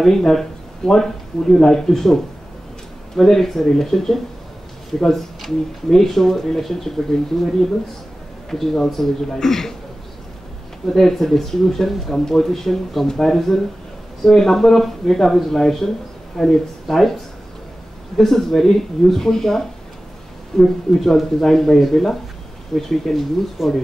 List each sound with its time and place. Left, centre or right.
0.0 s speech: centre
11.0 s speech: centre
18.1 s speech: centre
23.6 s speech: centre